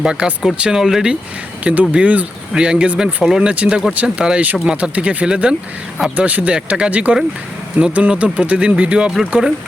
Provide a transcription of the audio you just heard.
বা কাজ করছেন অলরেডি, কিন্তু views, engagement, follower নিয়ে চিন্তা করছেন, তারা এইসব মাথার থেকে ফেলে দেন। আপনারা শুধু একটা কাজই করেন, নতুন নতুন প্রতিদিন ভিডিও আপলোড করেন।